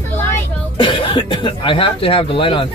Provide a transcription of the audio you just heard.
I have to have the light on.